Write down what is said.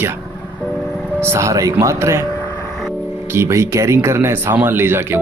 क्या सहारा एकमात्र है कि भाई कैरिंग करना है, सामान ले जाके।